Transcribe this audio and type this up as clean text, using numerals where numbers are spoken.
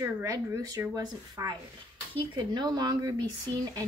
Redrooster wasn't fired. He could no longer be seen.